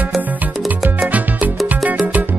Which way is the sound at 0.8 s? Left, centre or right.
Right.